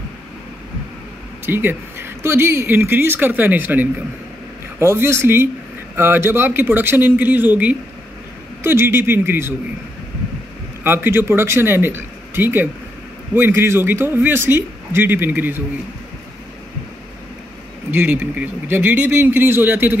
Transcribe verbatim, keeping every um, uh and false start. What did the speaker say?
ठीक है। तो जी इंक्रीज़ करता है national income. Obviously जब आपकी प्रोडक्शन इंक्रीज़ होगी तो G D P increase होगी। आपकी जो प्रोडक्शन है, ठीक है, वो इंक्रीज़ होगी तो obviously G D P increase होगी, G D P increase होगी। जब G D P increase हो जाती है तो।